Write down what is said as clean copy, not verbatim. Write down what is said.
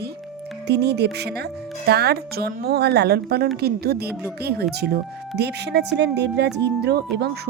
তিনি দেবসেনা। তার জন্ম আর লালন পালন কিন্তু দেবলোকেই হয়েছিল। দেবসেনা ছিলেন দেবরাজ ইন্দ্র এবং